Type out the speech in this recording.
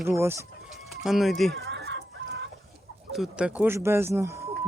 Вас. А ну йди. Тут також бездна.